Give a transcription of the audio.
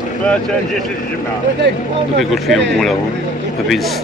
ما تنجيش الجمعة. كيقول فيهم مولاهم ما بين.